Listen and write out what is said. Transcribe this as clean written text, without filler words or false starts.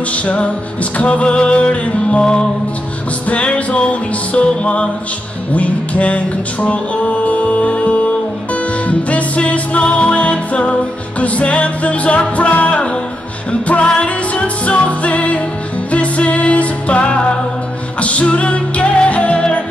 Is covered in mold, 'cause there's only so much we can control. And this is no anthem, 'cause anthems are proud, and pride isn't something this is about. I shouldn't care.